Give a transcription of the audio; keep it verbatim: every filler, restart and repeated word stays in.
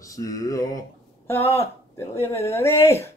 See ya.